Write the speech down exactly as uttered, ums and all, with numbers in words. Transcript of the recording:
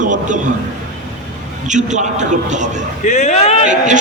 ঐক্যবদ্ধ হন, যুদ্ধ আরেকটা করতে হবে। এই দেশ।